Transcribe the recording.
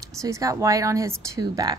So he's got white on his two back.